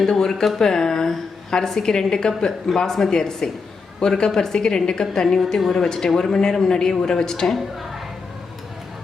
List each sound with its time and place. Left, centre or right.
0.0 s a woman's voice: centre
7.4 s a woman's voice: centre